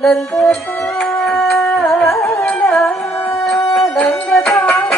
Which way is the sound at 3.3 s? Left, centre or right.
Centre.